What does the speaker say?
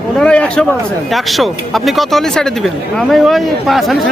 ওনারা 100 বলছেন। 100। আপনি কত হলে ছেড়ে দিবেন? আমি ওই 5 হলে।